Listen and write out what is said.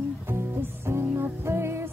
This ain't no place.